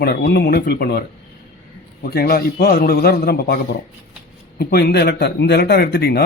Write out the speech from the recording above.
பண்ணுவார், 1 3 ஃபில் பண்ணுவார். ஓகேங்களா? இப்போ அதனுடைய உதாரணத்தை நம்ம பார்க்க போகிறோம். இப்போ இந்த எலக்டார் எடுத்துட்டிங்கன்னா.